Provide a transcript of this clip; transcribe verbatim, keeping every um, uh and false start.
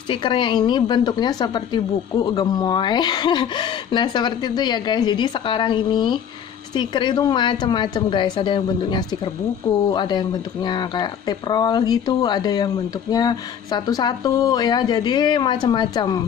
Stikernya ini bentuknya seperti buku gemoy. Nah, seperti itu ya guys. Jadi sekarang ini stiker itu macam-macam guys. Ada yang bentuknya stiker buku, ada yang bentuknya kayak tape roll gitu, ada yang bentuknya satu-satu ya. Jadi macam-macam.